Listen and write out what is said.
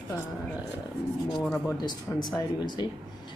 More about this front side you will see.